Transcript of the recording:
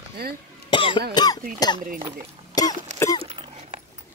இதெல்லாம் தூக்கிட்டு வந்துட வேண்டியது.